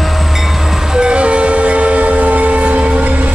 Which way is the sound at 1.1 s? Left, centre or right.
Right.